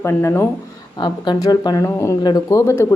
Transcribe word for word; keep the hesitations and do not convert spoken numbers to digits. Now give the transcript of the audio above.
பண்ணணும், கண்ட்ரோல் பண்ணணும். உங்களோட கோபத்தை.